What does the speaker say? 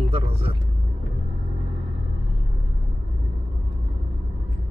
مضرة زاد.